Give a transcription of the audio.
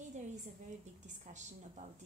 There is a very big discussion about